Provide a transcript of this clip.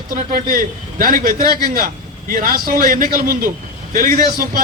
దానికి వ్యతిరేకంగా ఈ రాష్ట్రంలో ఎన్నికల ముందు తెలుగుదేశం.